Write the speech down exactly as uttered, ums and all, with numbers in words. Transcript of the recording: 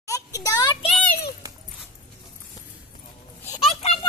एक दो तीन। एक।